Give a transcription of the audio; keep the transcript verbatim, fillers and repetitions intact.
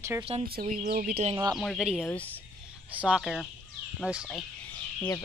Turf done, so we will be doing a lot more videos. Soccer, mostly. We have